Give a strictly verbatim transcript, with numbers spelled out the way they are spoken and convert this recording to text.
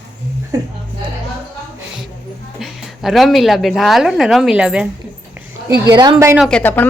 રમીલાબેન, હાલો ને રમીલાબેન. ઈ કે રામબાઈ નો કહેતા પણ.